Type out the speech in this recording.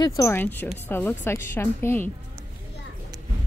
It's orange juice that looks like champagne.